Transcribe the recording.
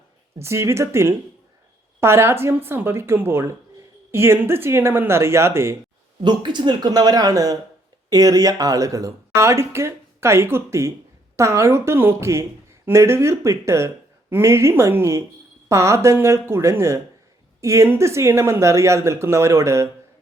ജീവിതത്തിൽ പരാജയം സംഭവിക്കുമ്പോൾ എന്ത് ചെയ്യണമെന്നറിയാതെ ദുഃഖിച്ചു നിൽക്കുന്നവരാണ് ഏറിയ ആളുകളും. ആടിക്ക് കൈകുത്തി താഴോട്ട് നോക്കി നെടുവീർപ്പിട്ട് മിഴിമങ്ങി പാദങ്ങൾ കുഴഞ്ഞ് എന്ത് ചെയ്യണമെന്നറിയാതെ നിൽക്കുന്നവരോട്.